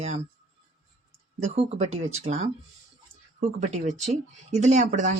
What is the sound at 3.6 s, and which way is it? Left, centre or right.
Speech, right.